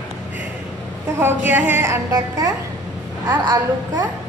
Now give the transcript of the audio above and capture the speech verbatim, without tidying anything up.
तो हो गया है अंडा का और आलू का।